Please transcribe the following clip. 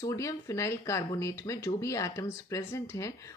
Sodium phenyl carbonate में जो भी एटम्स प्रेजेंट हैं,